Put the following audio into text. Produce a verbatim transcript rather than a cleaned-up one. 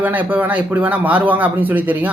வேணா எப்போ வேணா எப்படி வேணா மாறுவாங்க அப்படின்னு சொல்லி தெரியும்.